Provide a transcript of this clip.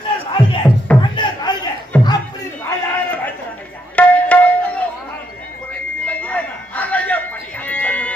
மன்னர் வாழ்க, மன்னர் வாழ்க அப்படின்னு வாயார வாழ்த்துறாங்க ஐயா. குறைந்ததில்லையே. அதையே பணியாக.